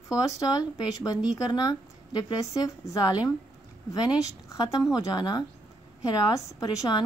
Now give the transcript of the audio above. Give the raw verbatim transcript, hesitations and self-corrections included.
फोरस्टॉल पेशबंदी करना, रिप्रेसिव जालिम, वेनिश्ड ख़त्म हो जाना, हरास परेशान।